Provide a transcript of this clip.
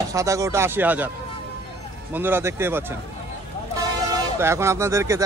সাদা গরুটা 80,000। বন্ধুরা দেখতেই পাচ্ছেন। তো এখন আপনাদেরকে।